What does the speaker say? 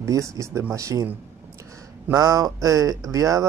This is the machine. Now the other